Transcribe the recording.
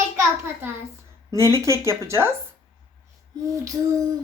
Kapatacağız. Neli kek yapacağız? Muzlu.